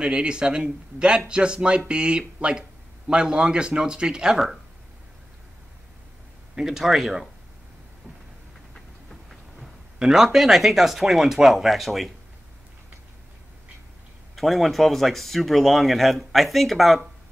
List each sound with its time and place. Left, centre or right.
0.0 s speech: centre
6.5 s speech: centre
8.7 s train: centre
9.9 s speech: centre
14.3 s speech: centre